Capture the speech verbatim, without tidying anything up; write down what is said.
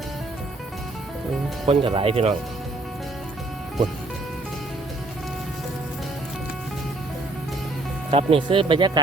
อืมคนก็หลายพี่น้อง พุ่น ครับนี่คือบรรยากาศ